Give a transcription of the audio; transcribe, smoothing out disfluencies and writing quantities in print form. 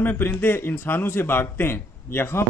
में परिंदे इंसानों से भागते हैं। यहाँ।